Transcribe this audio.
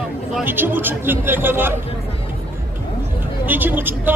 2,5 litre kadar, 2,5'tan.